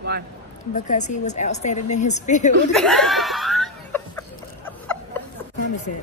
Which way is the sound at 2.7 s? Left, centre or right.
Centre.